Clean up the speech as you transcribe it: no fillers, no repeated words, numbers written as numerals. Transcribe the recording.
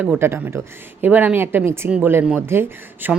গোটা টমেটো। এবার আমি একটা মিক্সিং বোলের মধ্যে।